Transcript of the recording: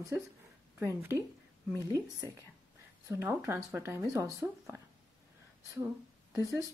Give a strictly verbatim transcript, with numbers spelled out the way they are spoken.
Is twenty millisecond. So now transfer time is also fine. So this is.